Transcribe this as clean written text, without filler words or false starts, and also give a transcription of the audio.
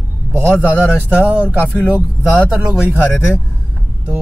बहुत ज़्यादा रश था और काफ़ी लोग, ज़्यादातर लोग वही खा रहे थे। तो।